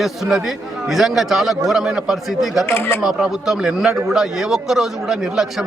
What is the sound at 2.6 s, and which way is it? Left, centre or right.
Speech, left.